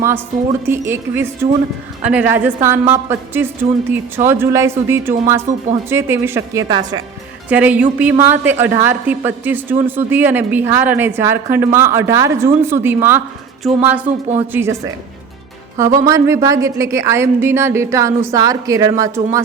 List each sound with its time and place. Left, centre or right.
0.7 s a woman's voice: centre
14.0 s speech: right
14.5 s a woman's voice: centre
15.8 s a woman's voice: centre